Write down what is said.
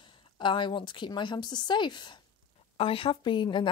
I want to keep my hamsters safe. I have been an